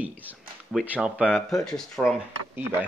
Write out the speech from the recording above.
Which I've purchased from eBay.